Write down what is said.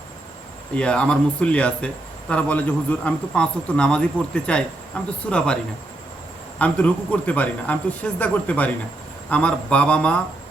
আমার মুসল্লি আছে, তারা বলে যে হুজুর আমি তো পাঁচ ওয়াক্ত নামাজই পড়তে চাই, আমি তো সূরা পারি না, আমি তো রুকু করতে পারি না, আমি তো সেজদা করতে পারি না, আমার বাবা মা।